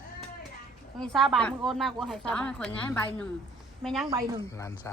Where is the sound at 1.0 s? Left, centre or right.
Centre.